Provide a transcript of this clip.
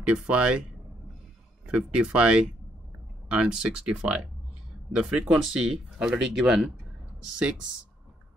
45, 55 and 65. The frequency already given 6,